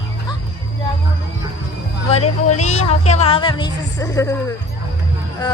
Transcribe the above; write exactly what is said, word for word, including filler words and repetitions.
บ่ได้บูลลี่เขาแค่ว้าแบบนี้ซื่อๆเอ